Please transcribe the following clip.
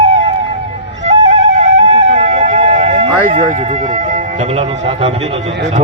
આઈ ગયો, આઈ ગયો ઢોકળું. તબલાનો સાથ આપજો તો.